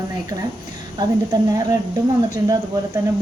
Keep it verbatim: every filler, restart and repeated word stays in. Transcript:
വന്നേക്കണേ. അതിന്റെ തന്നെ റെഡും വന്നിട്ടുണ്ട്, അതുപോലെ തന്നെ.